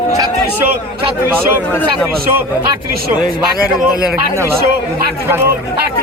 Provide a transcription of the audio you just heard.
3700, 3700, 3700, 3800, 3800, 3800।